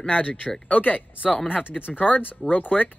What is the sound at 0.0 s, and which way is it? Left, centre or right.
Speech, left.